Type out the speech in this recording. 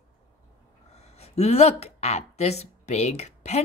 Look at this big